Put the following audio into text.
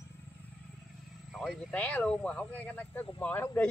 Tội gì té luôn mà không cái cục mồi không đi.